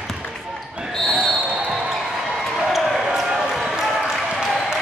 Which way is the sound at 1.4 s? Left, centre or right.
Right.